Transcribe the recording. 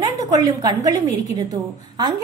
உணர்ந்து கொள்ளும் கண்களும் இருக்கிறதோ அங்கே.